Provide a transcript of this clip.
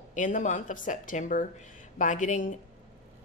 In the month of September by getting